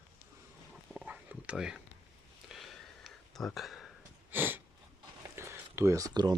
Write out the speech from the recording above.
O, tutaj. Tak. Tu jest gron.